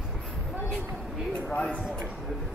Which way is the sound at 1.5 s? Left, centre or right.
Left.